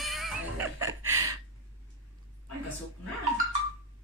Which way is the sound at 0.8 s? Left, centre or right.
Centre.